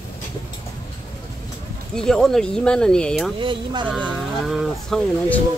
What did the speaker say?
이게 오늘 2만 원이에요? 예, 2만 원이에요. 아, 성유는 지금.